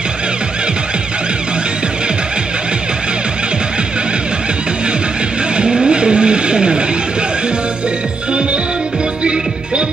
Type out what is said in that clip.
Bini Premi Channel.